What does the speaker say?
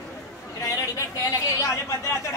Ready में cell लगी आज 1500।